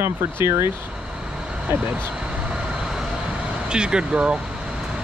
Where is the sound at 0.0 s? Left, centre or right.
Right.